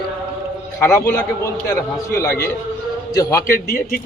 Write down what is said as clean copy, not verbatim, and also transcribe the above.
খারাপও লাগে বলতে আর হাসিও লাগে যে হকের দিয়ে ঠিক।